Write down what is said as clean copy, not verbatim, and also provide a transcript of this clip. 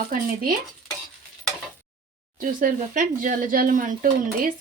అనేది చూసారు కదా ఫ్రెండ్స్, జల జలమంటూ ఉంది.